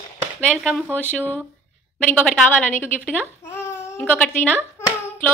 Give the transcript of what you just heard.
Welcome హోషు. మరి ఇంకొకటి కావాలా నీకు గిఫ్ట్గా? ఇంకొకటి తీనా?